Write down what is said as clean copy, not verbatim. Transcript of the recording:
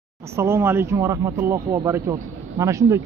Assalomu alaykum va rahmatullohi va barakatuh. Mana shunday.